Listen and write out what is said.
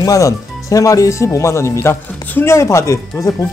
6만원, 3마리 15만원입니다. 순혈 바드, 요새 보기